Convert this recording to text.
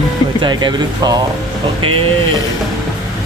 หัวใจกลายเป็นลูกท้อโอเค